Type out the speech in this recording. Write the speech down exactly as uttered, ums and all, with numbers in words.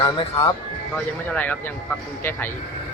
งานไหมครับ ก็ยังไม่เท่าไหรครับยังปรับปรุงแก้ไขอีก